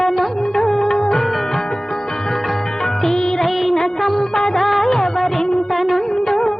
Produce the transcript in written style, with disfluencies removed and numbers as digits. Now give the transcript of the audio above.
నుండు, తీరైన సంపద ఎవరింట నుండు.